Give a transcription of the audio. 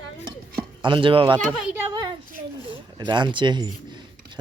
আনন্দ যাবা ভাত। এটা আনছে।